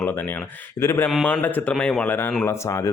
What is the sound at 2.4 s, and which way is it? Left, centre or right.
Speech, left.